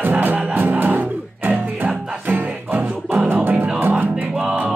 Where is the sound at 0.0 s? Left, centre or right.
Right.